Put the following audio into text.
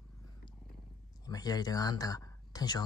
今左手があんたがテンション。